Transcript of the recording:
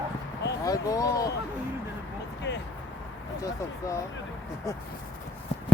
아이고. 어떻게? 어쩔 수 없어.